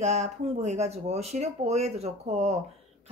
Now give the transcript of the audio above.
풍부해가지고 시력 보호에도 좋고.